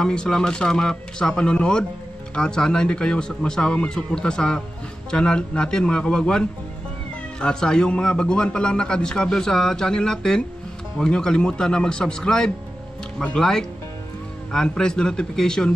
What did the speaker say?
Maraming salamat sa panonood at sana hindi kayo masawang magsuporta sa channel natin, mga kawagwan. At sa iyong mga baguhan pa lang nakadiscover sa channel natin, huwag niyo kalimutan na mag-subscribe, mag-like, and press the notification.